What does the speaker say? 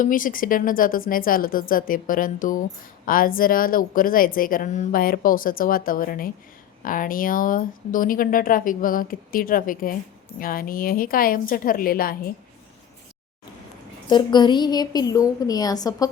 मी six सीटरनं जातच नाही, चालतच जाते. परंतु आज जरा लवकर जायचं आहे, कारण बाहेर पावसाचं वातावरण आहे आणि दोन्हीकडनं ट्रॅफिक बघा किती ट्रॅफिक आहे आणि हे कायमचं ठरलेलं आहे. तर घरी हे पिल्लू असं फक्त.